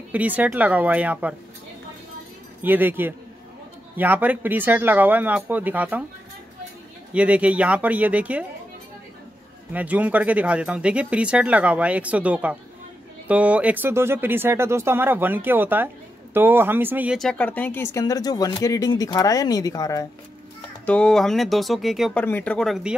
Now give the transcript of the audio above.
Preset लगा हुआ है यहाँ पर, ये देखिए यहाँ पर एक प्रीसेट लगा हुआ है, मैं आपको दिखाता हूँ। ये देखिए यहाँ पर, ये देखिए मैं जूम करके दिखा देता हूँ। देखिए प्रीसेट लगा हुआ है 102 का। तो 102 जो प्रीसेट है दोस्तों हमारा 1K होता है। तो हम इसमें ये चेक करते हैं कि इसके अंदर जो 1K reading दिखा रहा है या नहीं दिखा रहा है। तो हमने 200K के ऊपर मीटर को रख दिया।